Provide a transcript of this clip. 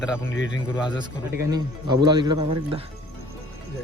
तर आपण एडिटिंग करू, आजच करू. त्या ठिकाणी बाबूलाल इकडे बाबा एकदा.